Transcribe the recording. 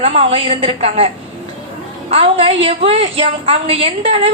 அவங்க இருந்திருக்காங்க. அவங்க எந்த அளவு.